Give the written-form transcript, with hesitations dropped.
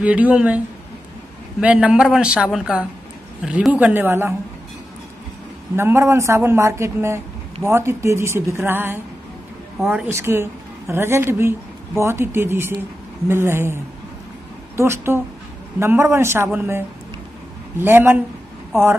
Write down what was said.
Video में मैं number 1 साबुन का रिव्यू करने वाला हूं। नंबर 1 साबुन मार्केट में बहुत ही तेज़ी से बिक रहा है और इसके रिजल्ट भी बहुत ही तेज़ी से मिल रहे हैं। दोस्तों, नंबर 1 साबुन में लेमन और